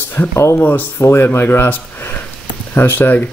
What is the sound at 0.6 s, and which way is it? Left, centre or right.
Speech, left.